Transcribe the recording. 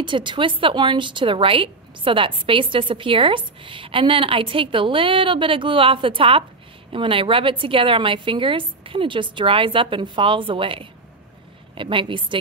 To twist the orange to the right so that space disappears. And then I take the little bit of glue off the top, and when I rub it together on my fingers, it kind of just dries up and falls away. It might be sticky.